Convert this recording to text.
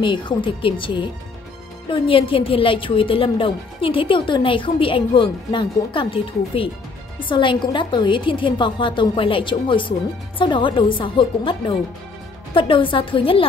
Mê không thể kiềm chế. Đột nhiên Thiên Thiên lại chú ý tới Lâm Động, nhìn thấy tiểu tử này không bị ảnh hưởng, nàng cũng cảm thấy thú vị. Do lành cũng đã tới, Thiên Thiên và Hoa Tông quay lại chỗ ngồi xuống, sau đó đấu giá hội cũng bắt đầu. Vật đấu giá thứ nhất là.